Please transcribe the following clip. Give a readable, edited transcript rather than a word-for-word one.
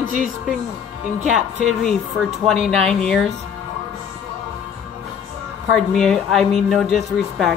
She's been in captivity for 29 years. Pardon me, I mean no disrespect.